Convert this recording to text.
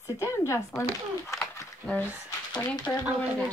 Sit down, Jocelyn. There's plenty for everyone to